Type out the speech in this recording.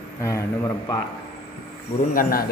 Nah, nomor 4. Burun kana'.